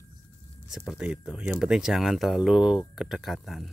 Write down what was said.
Seperti itu. Yang penting jangan terlalu kedekatan.